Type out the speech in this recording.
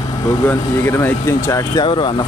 Bugun 22 oktyabr va.